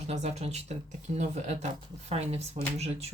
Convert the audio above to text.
Można zacząć ten taki nowy etap fajny w swoim życiu.